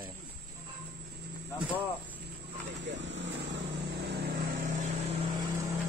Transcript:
Lombok.